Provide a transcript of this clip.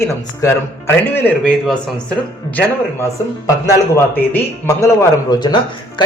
నమస్కారం. 2025వ సంవత్సరం జనవరి మాసం 14వ తేదీ మంగళవారం రోజున.